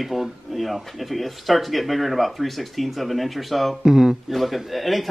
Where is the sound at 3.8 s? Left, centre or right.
Centre.